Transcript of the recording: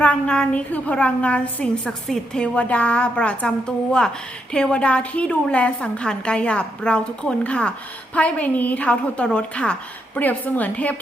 ลังงานนี้คือพลังงานสิ่งศักดิ์สิทธิ์เทวดาประจำตัว เทวดาที่ดูแลสังขารกายหยาบเราทุกคนค่ะไพ่ใบนี้ท้าวทศรถค่ะ เปรียบเสมือนเทพ